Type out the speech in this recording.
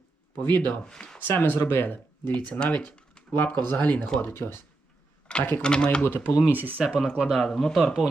По відео. Все ми зробили. Дивіться, навіть лапка взагалі не ходить ось. Так як воно має бути. Полумісяць все понакладали. Мотор повністю.